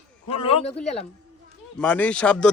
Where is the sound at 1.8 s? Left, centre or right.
Centre.